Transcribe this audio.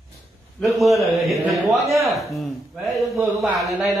Ước mơ là hiện thực quá nhá. Đấy, ước mơ của bà ngày nay.